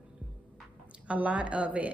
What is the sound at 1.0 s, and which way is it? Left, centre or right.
Speech, right.